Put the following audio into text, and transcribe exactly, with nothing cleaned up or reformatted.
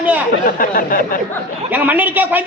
எங்க மன்னருக்கே குழந்தை.